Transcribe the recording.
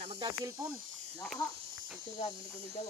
Magdag cellphone. Naa. Ito ra man ko ni daw.